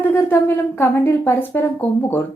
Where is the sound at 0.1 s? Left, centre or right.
Left.